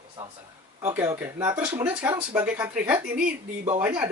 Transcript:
Setahun setengah. Oke. Nah, terus kemudian sekarang sebagai country head ini di bawahnya ada